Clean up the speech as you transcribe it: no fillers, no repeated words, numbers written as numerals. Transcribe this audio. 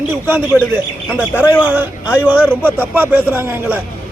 வண்டி உட்கார்ந்து போயிடுது. அந்த தரை ஆய்வாளர் ரொம்ப தப்பாக பேசுகிறாங்க எங்களை.